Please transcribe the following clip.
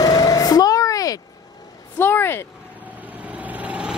Floor it! Floor it!